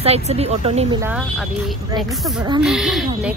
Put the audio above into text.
Side से भी auto नहीं मिला। अभी नेक्स्ट।